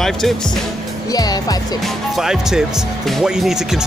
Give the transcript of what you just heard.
Five tips? Yeah, 5 tips. 5 tips for what you need to control.